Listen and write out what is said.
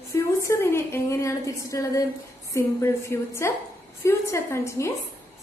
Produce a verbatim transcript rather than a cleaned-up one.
ഫ്യൂച്ചറിനെ എങ്ങനെയാണ് തിരിച്ചിട്ടുള്ളത്? Simple future, future continuous.